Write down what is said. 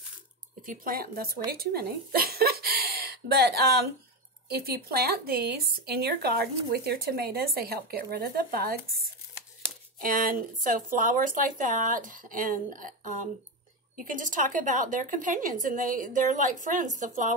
If you plant, that's way too many. But if you plant these in your garden with your tomatoes, they help get rid of the bugs. And so flowers like that, and you can just talk about their companions, and they're like friends. The flowers.